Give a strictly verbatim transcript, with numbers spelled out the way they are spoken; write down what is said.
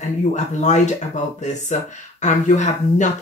And you have lied about this. Um, you have not.